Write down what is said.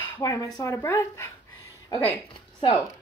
Why am I so out of breath? Okay, so.